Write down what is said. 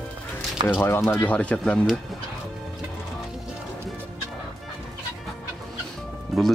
Evet, hayvanlar bir hareketlendi.